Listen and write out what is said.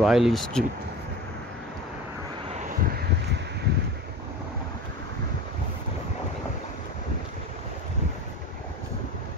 Riley Street.